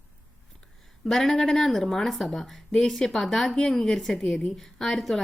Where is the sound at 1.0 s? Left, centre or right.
Centre.